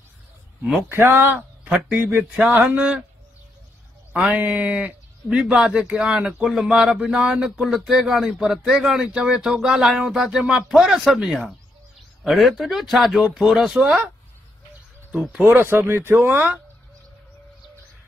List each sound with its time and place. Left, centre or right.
0.8 s speech: right; by 3.0 s centre
4.3 s a man's voice: right
15.3 s speech: right